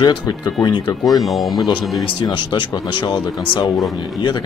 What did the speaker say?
Хоть какой-никакой, но мы должны довести нашу тачку от начала до конца уровня. И это,